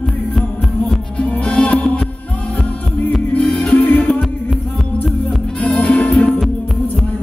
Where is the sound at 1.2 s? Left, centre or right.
Left.